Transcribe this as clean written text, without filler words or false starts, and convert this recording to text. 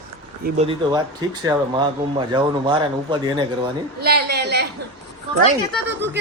એ બધી તો વાત ઠીક છે, હવે મહાકુંભમાં જવાનું મારે ને ઉપાધિ એને કરવાની. લે લે લે, હમણાં કહેતો હતો તું.